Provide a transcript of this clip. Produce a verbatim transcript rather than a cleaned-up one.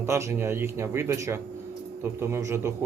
Завантаження, їхня видача. Тобто ми вже доходимо.